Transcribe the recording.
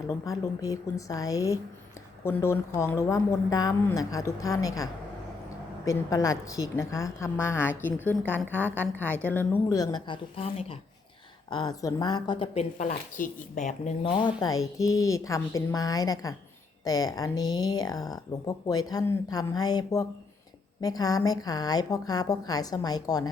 ลมพัดลมเพคุณไสย คนโดนของหรือว่ามนต์ดำนะคะ ทุกท่านเนี่ยค่ะ เป็นประหลัดขิกนะคะทำมาหากินขึ้นการค้าการขายเจริญรุ่งเรืองนะคะ ทุกท่านเนี่ยค่ะ ส่วนมากก็จะเป็นประหลัดขิกอีกแบบหนึ่งเนาะแต่ที่ทำเป็นไม้นะคะ แต่อันนี้หลวงพ่อกวยท่านทำให้พวก แม่ค้าแม่ขายพ่อค้าพ่อขายสมัยก่อนนะ